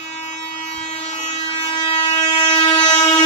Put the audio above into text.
(no speech)